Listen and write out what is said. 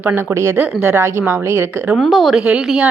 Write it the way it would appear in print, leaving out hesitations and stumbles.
பண்ணக்கூடியது இந்த ராகி மாவுலேயும் இருக்குது. ரொம்ப ஒரு ஹெல்த்தியான.